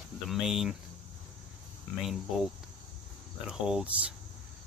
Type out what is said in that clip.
The main bolt that holds.